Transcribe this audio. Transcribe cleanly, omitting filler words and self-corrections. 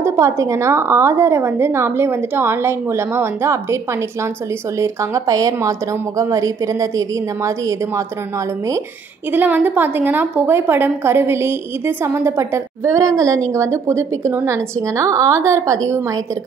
அது பார்த்தீங்கன்னா ஆதாரை வந்து நாமளே வந்துட்டு ஆன்லைன் மூலமாக வந்து அப்டேட் பண்ணிக்கலாம்னு சொல்லியிருக்காங்க. பெயர் மாற்றணும், முகவரி, பிறந்த தேதி, இந்த மாதிரி எது மாற்றணும்னாலுமே இதில் வந்து பார்த்தீங்கன்னா புகைப்படம், கருவிழி இது சம்மந்தப்பட்ட விவரங்களை நீங்கள் வந்து புதுப்பிக்கணும்னு நினச்சிங்கன்னா ஆதார் பதிவு மையத்திற்கு.